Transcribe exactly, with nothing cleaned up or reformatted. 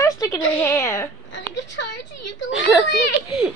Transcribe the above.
Look at her hair. And a guitar to ukulele.